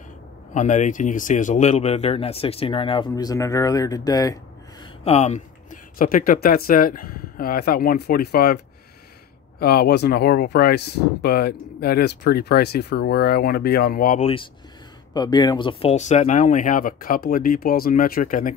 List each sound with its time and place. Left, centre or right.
0.6 s speech: left
9.6 s speech: left